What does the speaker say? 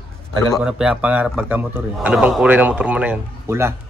Tagal ko na pinapangarap magkamotor eh. Ano bang kulay ng motor mo na yan? Pula.